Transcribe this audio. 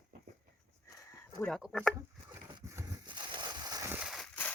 Буряк опольська.